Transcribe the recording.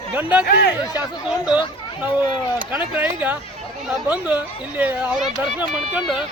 ಗಂಡತಿ ಶಾಸ ತಗೊಂಡು ನಾವು ಕನಕರಾಯಿಗ ಬಂದು ಇಲ್ಲಿ ಅವರ ದರ್ಶನ ಮಾಡ್ಕೊಂಡು.